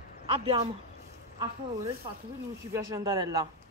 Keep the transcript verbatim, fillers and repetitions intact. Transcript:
Abbiamo a favore il fatto che lui ci piace andare là.